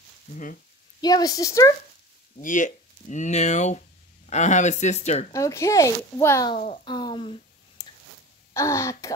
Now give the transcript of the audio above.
Mm-hmm. You have a sister? Yeah. No. I don't have a sister. Okay, well,